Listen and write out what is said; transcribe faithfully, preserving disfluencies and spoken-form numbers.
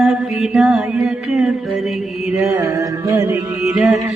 விநாயகர் வருகிறார் வருகிறார்.